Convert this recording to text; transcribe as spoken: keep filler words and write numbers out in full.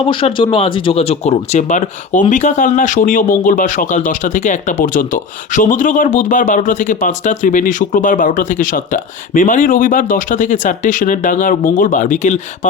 সমস্যার জন্য আজই যোগাযোগ করুন। চেম্বার অম্বিকা কালনা শনি ও মঙ্গলবার সকাল দশটা থেকে একটা পর্যন্ত, সমুদ্রগড় বুধবার বারোটা থেকে পাঁচটা, ত্রিবেণী শুক্রবার বারোটা থেকে সাতটা, মেমারি রবিবার দশটা থেকে চারটে, সেনের ডাঙ্গার মঙ্গলবার বিকেল।